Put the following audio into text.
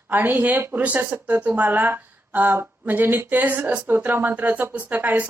आणि हे पुरुष सूक्त तुम्हाला म्हणजे नित्य स्तोत्र मंत्राचं पुस्तक आहे.